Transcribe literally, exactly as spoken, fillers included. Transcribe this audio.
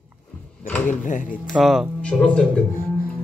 ده راجل بارد. آه. شرفت يا امجد بيه.